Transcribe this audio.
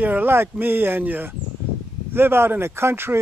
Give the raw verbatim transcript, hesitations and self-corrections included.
You're like me and you live out in the country.